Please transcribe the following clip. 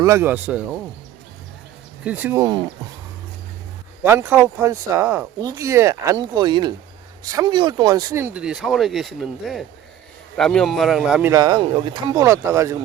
연락이 왔어요. 지금 완카우 판사 우기의 안거일 3개월 동안 스님들이 사원에 계시는데 라미 엄마랑 라미랑 여기 탐보 왔다가 지금.